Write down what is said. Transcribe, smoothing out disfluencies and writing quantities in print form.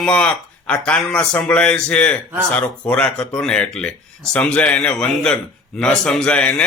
આ કાનમાં સંભળાય છે. સારો ખોરાક હતો ને એટલે સમજાય એને વંદન, ન સમજાય એને.